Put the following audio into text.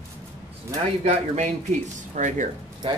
So now you've got your main piece right here, okay?